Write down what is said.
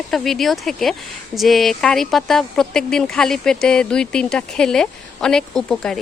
একটা ভিডিও থেকে যে কারি পাতা প্রত্যেক দিন খালি পেটে 2-3টা খেলে অনেক উপকারী।